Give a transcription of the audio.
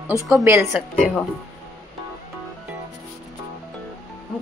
उसको बेल सकते हो।